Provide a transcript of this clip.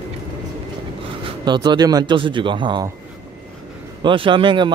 到这点嘛，99个哈，我下面个。